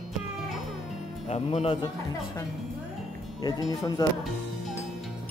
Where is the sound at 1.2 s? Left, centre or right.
Left.